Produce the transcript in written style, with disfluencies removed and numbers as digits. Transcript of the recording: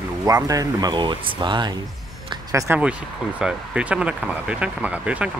Runde Nummer 2. Ich weiß gar nicht, wo ich hingucken soll. Bildschirm oder Kamera? Bildschirm, Kamera, Bildschirm, Kamera.